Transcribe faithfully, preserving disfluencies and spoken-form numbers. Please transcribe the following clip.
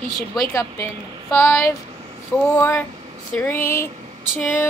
He should wake up in five, four, three, two.